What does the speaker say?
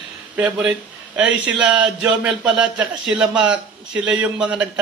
Favorite. Ay, sila Jomel pala, tsaka sila Mac. Sila yung mga.